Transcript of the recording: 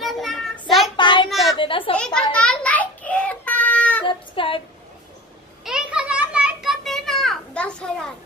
सब पार्ट कर देना, सब 1000 लाइक करना, सब्सक्राइब 1000 लाइक कर देना, 10,000।